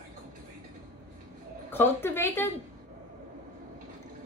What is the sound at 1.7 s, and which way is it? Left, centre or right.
Speech, centre.